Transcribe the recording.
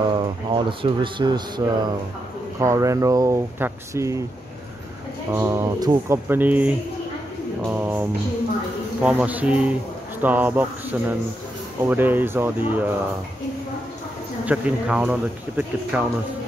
All the services, car rental, taxi, tour company, pharmacy, Starbucks, and then over there is all the check-in counter, the ticket counter.